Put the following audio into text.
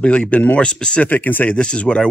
Been more specific and say, this is what I